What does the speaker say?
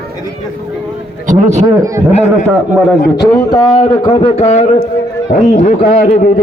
চলেছে হেমলতা মারান্ডি, চলতার কবেকার অন্ধকার।